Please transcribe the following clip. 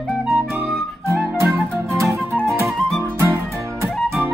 (no speech)